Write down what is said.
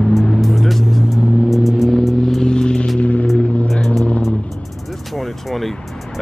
But this 2020